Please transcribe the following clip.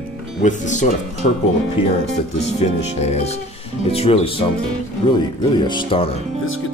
With the sort of purple appearance that this finish has, it's really something. Really, really a stunner.